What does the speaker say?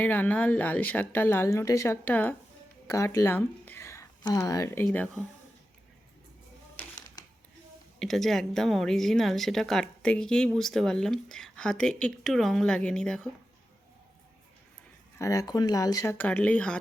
রান্না লাল শাকটা, লাল নোটে শাকটা কাটলাম। আর এই দেখো, এটা যে একদম অরিজিনাল সেটা কাটতে গিয়েই বুঝতে পারলাম। হাতে একটু রং লাগেনি দেখো। আর এখন লাল শাক কাটলেই হাত।